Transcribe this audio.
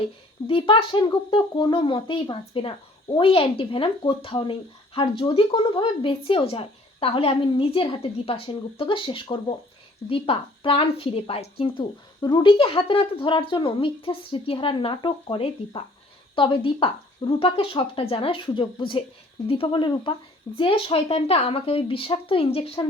দীপা সেনগুপ্ত কোনো মতেই বাঁচবে না, ওই অ্যান্টিভেনাম কোথাও নেই। আর যদি কোনোভাবে বেঁচেও যায় তাহলে আমি নিজের হাতে দীপা সেনগুপ্তকে শেষ করব। দীপা প্রাণ ফিরে পায়, কিন্তু রুডিকে হাতে নাতে ধরার জন্য মিথ্যে স্মৃতিহারার নাটক করে দীপা। তবে দীপা রূপাকে সবটা জানার সুযোগ বুঝে। দীপা বলে, রূপা, যে শয়তানটা আমাকে ওই বিষাক্ত ইঞ্জেকশন